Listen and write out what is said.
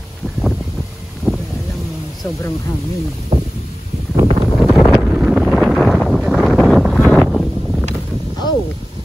Kaya alam mo, sobrang hangin. Oh!